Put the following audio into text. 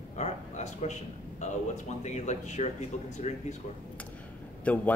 All right, last question. What's one thing you'd like to share with people considering Peace Corps? The one